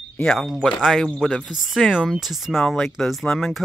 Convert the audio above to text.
Yeah, what I would have assumed to smell like those lemon